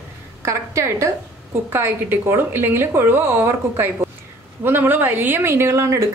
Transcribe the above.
കറക്റ്റായിട്ട് കുക്കായി കിട്ടിക്കോളും. ഇല്ലെങ്കിൽ കൊഴുവ ഓവർ കുക്കായി പോകും. അപ്പോൾ നമ്മൾ വലിയ മീനുകളാണ് എടുക്കുന്നത്.